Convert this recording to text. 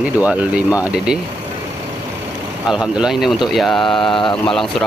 Ini 25 DD. Alhamdulillah ini untuk yang Malang Surabaya.